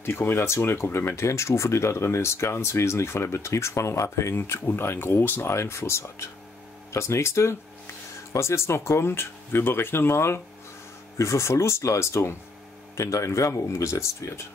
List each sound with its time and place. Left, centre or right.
0.0 s speech: left